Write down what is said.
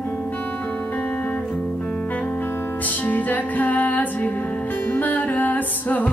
시작하지 말았어.